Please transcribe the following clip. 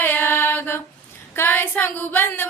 ग. काय सांगू बंद.